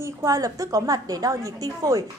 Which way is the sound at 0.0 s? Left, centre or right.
Right.